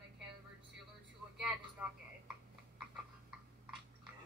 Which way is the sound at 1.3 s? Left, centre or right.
Centre.